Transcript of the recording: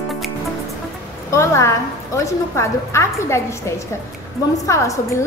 Olá! Hoje no quadro Acuidade Estética vamos falar sobre